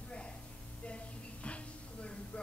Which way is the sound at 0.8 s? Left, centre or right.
Left.